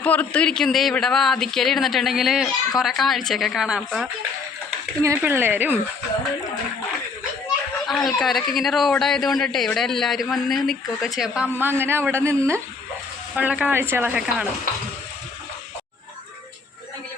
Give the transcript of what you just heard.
പുറത്തും ഇരിക്കും. ദേ ഇവിടെ വാതിക്കൽ ഇരുന്നിട്ടുണ്ടെങ്കിൽ കുറേ കാഴ്ചയൊക്കെ കാണാം. അപ്പം ഇങ്ങനെ പിള്ളേരും ആൾക്കാരൊക്കെ ഇങ്ങനെ റോഡായതുകൊണ്ടിട്ടേ ഇവിടെ എല്ലാവരും വന്ന് നിൽക്കുകയൊക്കെ ചെയ്യും. അപ്പം അമ്മ അങ്ങനെ അവിടെ നിന്ന് ഉള്ള കാഴ്ചകളൊക്കെ കാണും.